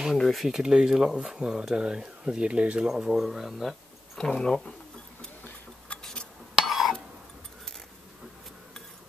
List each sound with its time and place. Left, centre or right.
0.2 s speech: centre
0.5 s speech: centre
2.9 s speech: centre
6.5 s a sound: centre